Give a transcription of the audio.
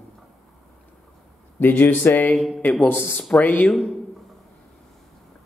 Did you say it will spray you?